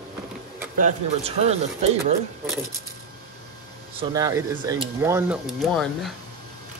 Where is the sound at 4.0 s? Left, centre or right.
Centre.